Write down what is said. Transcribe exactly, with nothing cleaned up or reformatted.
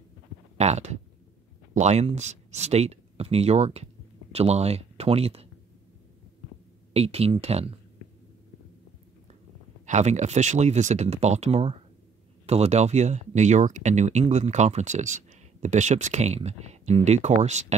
At Lyons, State of New York, July twentieth, eighteen ten. Having officially visited the Baltimore, Philadelphia, New York, and New England conferences, the bishops came, in due course.